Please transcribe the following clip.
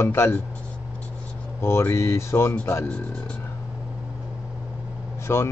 Horizontal.